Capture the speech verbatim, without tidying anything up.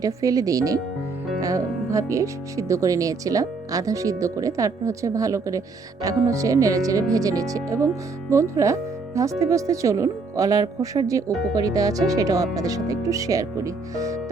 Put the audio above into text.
ফেলে দিইনি, ভাপিয়ে সিদ্ধ করে নিয়েছিলাম, আধা সিদ্ধ করে তারপর হচ্ছে ভালো করে এখন হচ্ছে নেড়েচেড়ে ভেজে নিচ্ছি। এবং বন্ধুরা, ভাজতে ভাজতে চলুন কলার খোসার যে উপকারিতা আছে সেটাও আপনাদের সাথে একটু শেয়ার করি।